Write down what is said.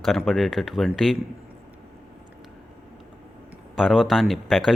కనపడేటటువంటి పర్వతాన్ని.